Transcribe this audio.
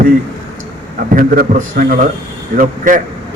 ആഭ്യന്തര പ്രശ്നങ്ങൾ, ഇതൊക്കെ.